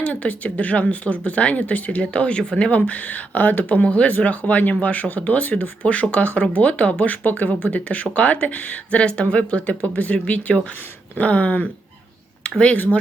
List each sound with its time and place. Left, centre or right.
0.0 s speech: left
12.4 s a sound: left
12.7 s speech: left